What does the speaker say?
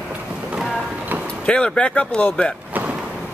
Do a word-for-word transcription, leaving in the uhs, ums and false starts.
Taylor, back up a little bit.